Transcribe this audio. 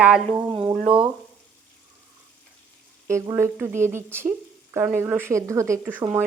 আলু, মূলো এগুলো একটু দিয়ে দিচ্ছি, কারণ এগুলো সেদ্ধ হতে একটু সময়।